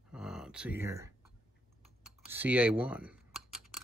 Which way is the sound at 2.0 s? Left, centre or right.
Centre.